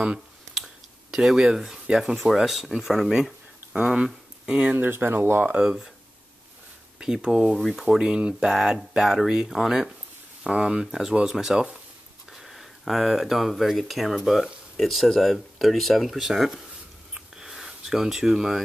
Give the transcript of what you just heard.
Today we have the iPhone 4S in front of me, and there's been a lot of people reporting bad battery on it, as well as myself. I don't have a very good camera, but it says I have 37%. Let's go into my